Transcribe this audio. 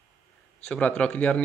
Supratrochlear.